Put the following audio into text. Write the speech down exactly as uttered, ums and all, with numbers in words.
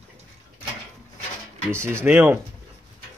This is Neil.